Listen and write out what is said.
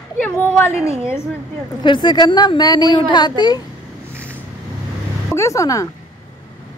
ये वो वाली नहीं है इसमें। फिर से करना, मैं नहीं उठाती। हो गया सोना।